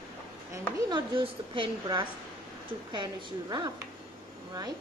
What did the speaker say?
And we not use the paintbrush to paint the giraffe, right?